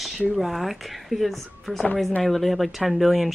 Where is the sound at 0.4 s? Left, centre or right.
Centre.